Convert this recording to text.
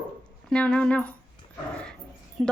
নাও নাও নাও।